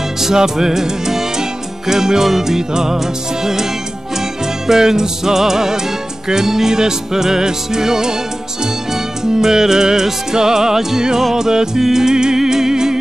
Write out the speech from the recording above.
Saber que me olvidaste, pensar que ni desprecios merezca yo de ti.